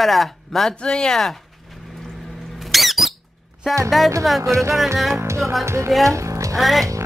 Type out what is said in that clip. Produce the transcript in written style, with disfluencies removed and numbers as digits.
から待つんや。さあ、大豆マン来るからな。ちょっと待っててや。はい。